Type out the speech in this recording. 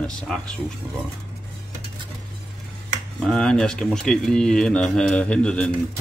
Er saftsuseme godt. Men jeg skal måske lige ind og have hentet en.